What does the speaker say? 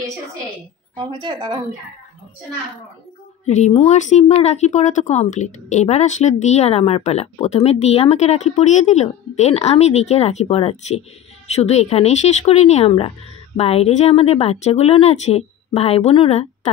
এসেছে। কম হয়েছে, দাঁড়াও। রিমু আর সিম্বার রাখি পরা তো কমপ্লিট। এবার আসলো দি আর আমার পালা। প্রথমে দি আমাকে রাখি পরিয়ে দিল, দেন আমি দিকে রাখি পরাচ্ছি। শুধু এখানেই শেষ করিনি আমরা, বাইরে যে আমাদের বাচ্চাগুলো আছে ভাই বোনেরা।